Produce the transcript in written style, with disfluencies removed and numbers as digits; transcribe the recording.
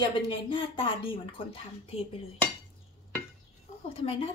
เป็นไงหน้าตาดีเหมือนคนทำเทไปเลย โอ้ทำไมหน้า